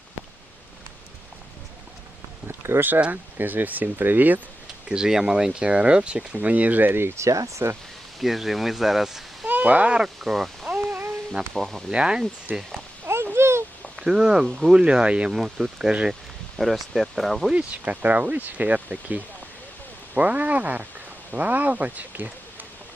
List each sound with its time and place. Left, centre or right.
2.5 s speech: right
2.9 s speech: right
4.9 s speech: centre; by 7.1 s right
7.2 s speech: right
8.2 s speech: centre
9.5 s speech: right; by 10.7 s centre
10.7 s a sound: right
11.3 s speech: centre
11.9 s speech: centre
13.3 s a sound: right
13.9 s speech: centre
16.6 s speech: centre
17.8 s speech: right